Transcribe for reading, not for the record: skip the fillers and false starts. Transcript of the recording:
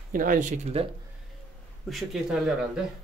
Yine aynı şekilde ışık yeterli herhalde.